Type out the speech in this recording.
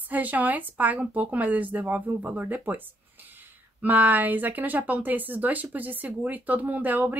Regiões pagam um pouco, mas eles devolvem o valor depois. Mas aqui no Japão tem esses dois tipos de seguro e todo mundo é obrigado.